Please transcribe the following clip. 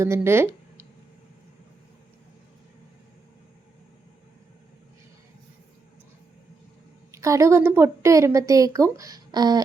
കടുകൊന്ന് പൊട്ടി വരുമ്പോഴത്തേക്കും.